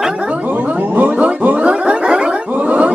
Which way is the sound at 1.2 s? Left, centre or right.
Right.